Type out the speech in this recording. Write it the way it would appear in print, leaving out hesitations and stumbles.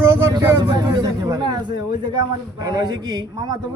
আছে ওই জায়গায় আমার কারণ হয়েছে কি? মামা তো।